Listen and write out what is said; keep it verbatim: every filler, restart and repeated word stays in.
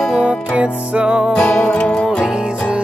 Forget so easily.